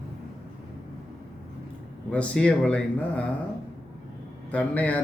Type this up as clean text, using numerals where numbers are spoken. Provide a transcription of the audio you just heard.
வசிய வலைன்னா தன்னை.